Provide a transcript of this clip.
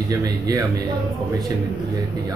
में ये हमें इंफॉर्मेशन मिलती है कि।